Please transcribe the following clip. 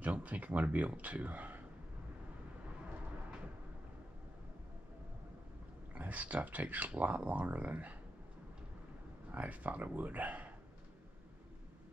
Don't think I'm going to be able to. This stuff takes a lot longer than I thought it would.